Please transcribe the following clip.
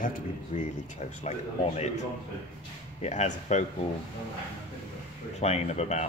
You have to be really close, like on it. It has a focal plane of about